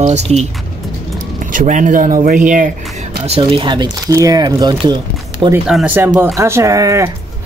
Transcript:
As the Pteranodon over here. So we have it here. I'm going to put it on assemble. Usher!